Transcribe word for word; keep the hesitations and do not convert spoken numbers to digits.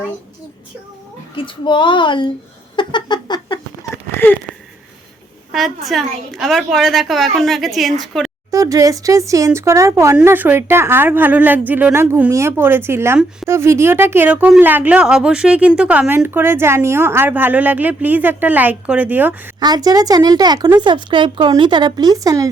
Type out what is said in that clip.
কিছু বল। আচ্ছা, আবার পরে দেখাবো, এখন আগে চেঞ্জ করে। তো dress trace change করার পর না শরীরটা আর ভালো লাগছিল না, ঘুমিয়ে পড়েছিলাম। তো ভিডিওটা কীরকম লাগলো অবশ্যই কিন্তু কমেন্ট করে জানিও, আর ভালো লাগলে প্লিজ একটা লাইক করে দিও। আর যারা চ্যানেলটা এখনও সাবস্ক্রাইব করোনি তারা প্লিজ চ্যানেল।